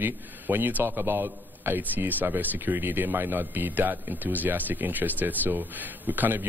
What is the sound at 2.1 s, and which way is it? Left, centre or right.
Speech, right.